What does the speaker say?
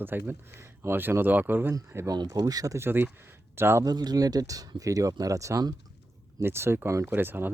থাকবেন, আমার জন্য দোয়া করবেন এবং ভবিষ্যতে যদি travel related video আপনারা চান, নিশ্চয়ই কমেন্ট করে জানাবেন।